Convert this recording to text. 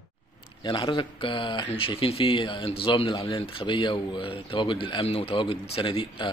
يعني حضرتك إحنا شايفين في انتظام للعملية الانتخابية وتواجد الأمن وتواجد صناديق.